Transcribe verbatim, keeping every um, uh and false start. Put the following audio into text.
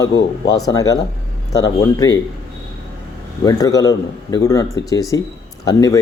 వాసనగల తన ఒంటి వెంట్రుకలను నిగుడునట్లు చేసి అన్ని.